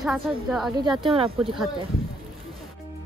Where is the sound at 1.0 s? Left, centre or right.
Centre.